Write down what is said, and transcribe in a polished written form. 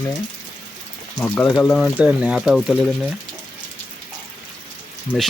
మొగ్గలకి వెళ్దామంటే నేత అవుతలేదండి. మిషన్.